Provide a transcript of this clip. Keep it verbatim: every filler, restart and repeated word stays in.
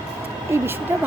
এই বিষয়টা।